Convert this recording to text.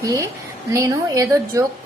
నేను ఏదో జోక్.